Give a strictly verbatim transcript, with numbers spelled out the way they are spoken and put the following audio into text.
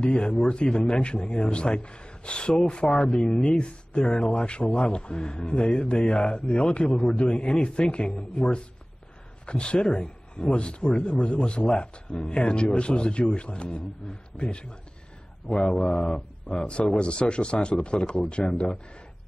Idea worth even mentioning. And it was like so far beneath their intellectual level. Mm-hmm. They, they, uh, the only people who were doing any thinking worth considering mm-hmm. was, were, was, was the left. Mm-hmm. And this was the Jewish left, mm-hmm. basically. Well, uh, uh, so it was a social science with a political agenda.